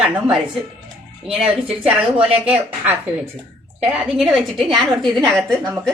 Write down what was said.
കണ്ണും വരച്ച് ഇങ്ങനെ ഒരു ഇച്ചിരി ചിറക് പോലെയൊക്കെ ആക്കി വെച്ച്. പക്ഷേ അതിങ്ങനെ വെച്ചിട്ട് ഞാൻ ഓർത്ത് ഇതിനകത്ത് നമുക്ക്.